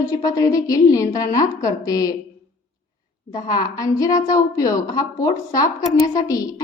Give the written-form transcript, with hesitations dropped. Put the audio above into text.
पातळी देखील नियंत्रणात करते. 10. अंजिराचा उपयोग हा पोट साफ करण्यासाठी.